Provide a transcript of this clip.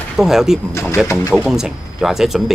都係有啲唔同嘅動土工程，又或者準備。